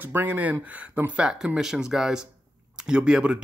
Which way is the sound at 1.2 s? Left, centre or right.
Centre.